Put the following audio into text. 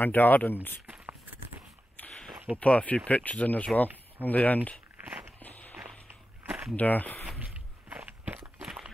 And gardens. We'll put a few pictures in as well on the end. And